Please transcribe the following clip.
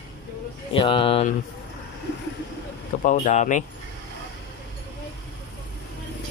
Yan. Ito pa, oh, dami.